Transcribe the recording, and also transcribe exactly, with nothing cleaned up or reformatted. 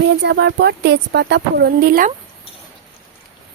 হয়ে যাবার পর তেজপাতা ফোড়ন দিলাম।